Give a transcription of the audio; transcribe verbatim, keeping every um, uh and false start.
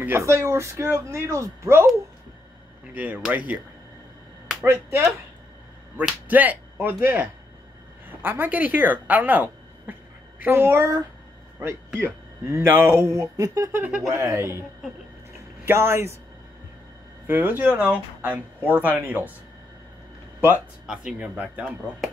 I thought you were scared of needles, bro. I'm getting it right here. Right there? Right there. Or there. I might get it here. I don't know. Or right here. No way. Guys, for those of you who don't know, I'm horrified of needles. But I think you're gonna back down, bro.